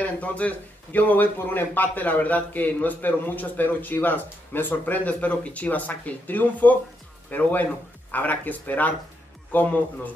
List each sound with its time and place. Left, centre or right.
0.0 s a man's voice: left